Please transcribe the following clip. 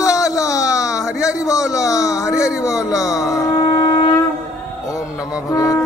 ବୋଲ, ହରି ହରି ବୋଲ, ହରି ହରି ବୋଲ। ଓମ୍ ନମୋ ଭଗବତେ।